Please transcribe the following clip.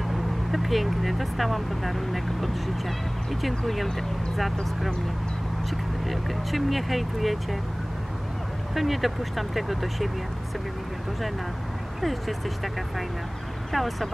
To piękne, dostałam podarunek od życia i dziękuję za to skromnie. Czy mnie hejtujecie, to nie dopuszczam tego do siebie. Sobie mówię, Bożena, to jeszcze jesteś taka fajna. Ta osoba.